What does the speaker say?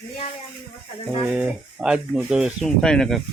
હવે આજનું તો હવે શું થાય ને.